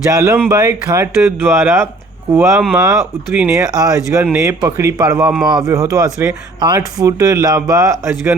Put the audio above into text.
જાલમભાઈ ખાંટ દ્વારા કૂવામાં ઉતરીને આ અજગરને પકડી પાડવામાં આવ્યો હતો. આશરે 8 ફૂટ લાંબા અજગર.